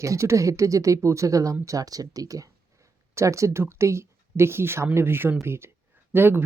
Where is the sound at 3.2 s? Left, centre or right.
Right.